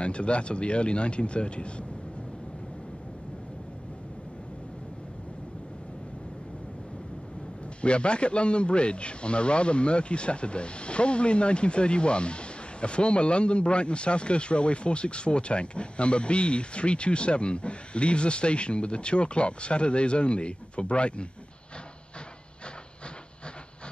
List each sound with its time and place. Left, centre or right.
0.0 s speech: left
7.8 s speech: left